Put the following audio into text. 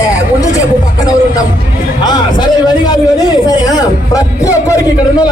ముందు చెప్పు, పక్కన ఎవరు ఉన్నాం. సరే, ఇవన్నీ కాదు కానీ సరే. ప్రతి ఒక్కరికి ఇక్కడ ఉన్న.